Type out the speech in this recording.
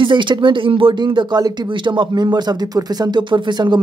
Is a statement embodying the collective wisdom of members of the profession. त्यो प्रोफेसनको।